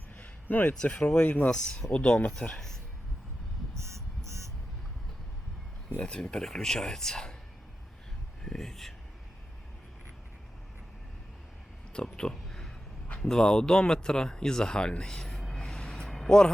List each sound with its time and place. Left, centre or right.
0.4 s speech: left
1.5 s speech: centre
1.9 s speech: left
3.8 s a sound: right
6.0 s speech: centre
8.4 s speech: centre
12.1 s a sound: centre
13.1 s speech: centre
16.1 s vehicle: centre